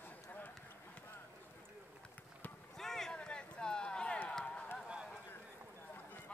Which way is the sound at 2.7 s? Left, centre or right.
Centre.